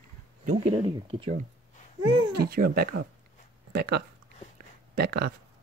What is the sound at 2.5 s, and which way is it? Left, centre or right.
Speech, right.